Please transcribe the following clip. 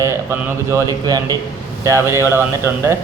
അപ്പം നമുക്ക് ജോലിക്ക് വേണ്ടി രാവിലെ ഇവിടെ വന്നിട്ടുണ്ട്.